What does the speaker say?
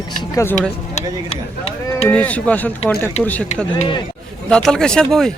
शिक्का जोड आहे. कोणी इच्छुक असेल तर कॉन्टॅक्ट करू शकता. धन्यवाद. दाताला कशात भाऊ हे?